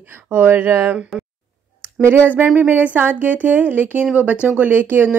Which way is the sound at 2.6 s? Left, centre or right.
Right.